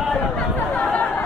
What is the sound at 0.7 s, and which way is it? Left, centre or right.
Chatter, centre.